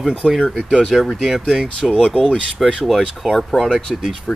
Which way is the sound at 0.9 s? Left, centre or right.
Centre.